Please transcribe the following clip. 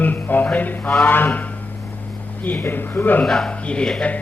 ของพระนิพพาน ที่เป็นเครื่องดับกิเลสและ